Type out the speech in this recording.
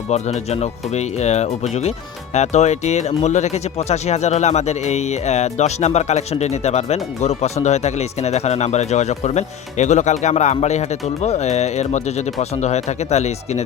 বর্ধনের জন্য খুবই উপযোগী। তো এটির মূল্য রেখেছে 85,000 হলে আমাদের এই 10 নাম্বার কালেকশনটি নিতে পারবেন। গরু পছন্দ হয়ে থাকলে স্ক্রিনে দেখানো নাম্বারে যোগাযোগ করবেন। এগুলো কালকে আমরা আমবাড়িহাটে তুলব। এর মধ্যে যদি পছন্দ হয়ে থাকে তাহলে স্ক্রিনে।